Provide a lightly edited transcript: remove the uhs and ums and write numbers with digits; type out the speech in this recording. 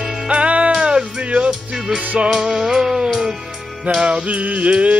As the earth to the sun. Now the